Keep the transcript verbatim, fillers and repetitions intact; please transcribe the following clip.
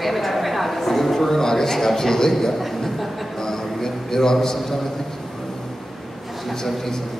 We have a tour in August. We do a tour in August, absolutely, yep. Uh, we get mid-August sometime, I think, sixteenth, seventeenth, something.